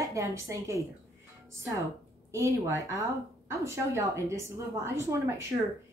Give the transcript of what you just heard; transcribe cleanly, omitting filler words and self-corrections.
That down your sink either. So anyway, I will show y'all in just a little while. I just want to make sure.